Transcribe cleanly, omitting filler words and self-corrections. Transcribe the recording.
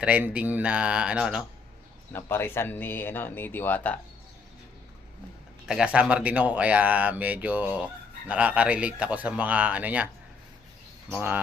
Trending na ano no, na parisan ni Diwata. Taga Samar din ako kaya medyo nakaka-relate ako sa mga ano niya, mga.